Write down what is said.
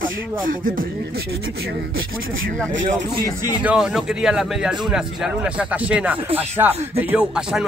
Saluda porque viniste, te dije, te fuiste sin las Yo, sí, no quería las medialunas y la luna ya está llena. Allá, yo, allá no.